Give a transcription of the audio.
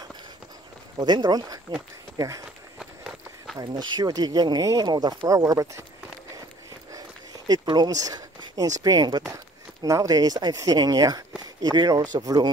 Rhododendron. Yeah. I'm not sure the exact name of the flower, but it blooms in spring. But nowadays, I think, yeah, it will also bloom.